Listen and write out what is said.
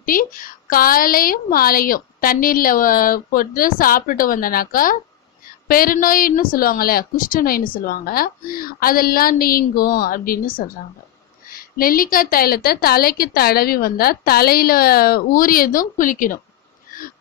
காலையும் மாலையும் தண்ணீரில் போட்டு சாப்பிட்டுட்டு வந்தனாக்கா பெருநோயின்னு சொல்லுவாங்கள்ல, குஷ்ட நோயின்னு சொல்லுவாங்க, அதெல்லாம் நீங்கும் அப்படின்னு சொல்கிறாங்க. நெல்லிக்காய் தைலத்தை தலைக்கு தடவி வந்தால் தலையில் ஊறியதும் குளிக்கணும்.